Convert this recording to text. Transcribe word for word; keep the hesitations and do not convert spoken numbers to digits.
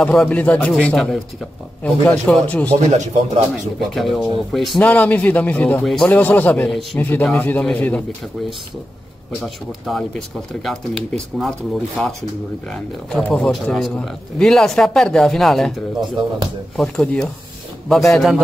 Probabilità giusta. Altrimenti avrei O T K. È un calcolo giusto. Villa ci fa un trap sul Ovviamente, perché avevo questo. No, no, mi fido, mi fido. Questo, Volevo solo sapere. Mi fido, mi fido, mi fido. Lui becca questo. Poi faccio portali, pesco altre carte, mi ripesco un altro, lo rifaccio e lui lo riprende. Troppo forte Villa. Villa stai a perdere la finale? No, sta uno a zero. Porco Dio. Vabbè, tanto.